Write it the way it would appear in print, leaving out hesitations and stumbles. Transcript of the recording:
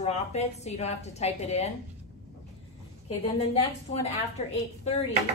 Drop it so you don't have to type it in. Okay, then the next one after 8:30